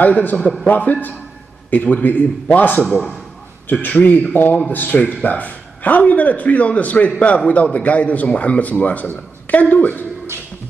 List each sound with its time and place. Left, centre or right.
0.0 s a man's voice: left